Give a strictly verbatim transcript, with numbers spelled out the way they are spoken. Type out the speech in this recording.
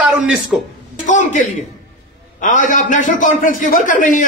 उन्नीस को कौम के लिए। आज आप नेशनल कॉन्फ्रेंस के वर्कर नहीं है।